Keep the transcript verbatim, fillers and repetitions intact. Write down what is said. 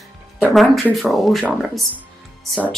that rang true for all genres, such